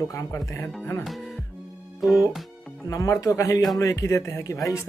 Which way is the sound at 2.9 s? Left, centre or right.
Left.